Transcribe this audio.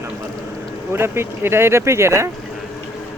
ওটা এটা প্যাকেট, হ্যাঁ।